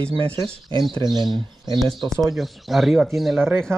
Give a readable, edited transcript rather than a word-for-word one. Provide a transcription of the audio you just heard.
Meses entren en estos hoyos. Arriba tiene la reja.